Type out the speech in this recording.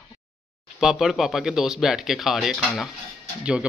पापा और पापा के दोस्त बैठ के खा रहे हैं खाना, जो कि।